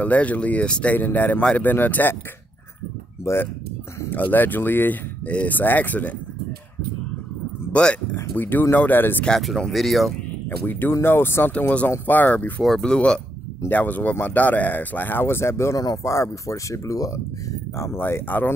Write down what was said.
Allegedly is stating that it might have been an attack, but allegedly it's an accident. But we do know that it's captured on video, and we do know something was on fire before it blew up. And that was what my daughter asked, like, how was that building on fire before the shit blew up? I'm like, I don't